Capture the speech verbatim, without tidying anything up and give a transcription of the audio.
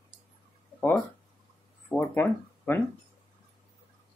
और four point one.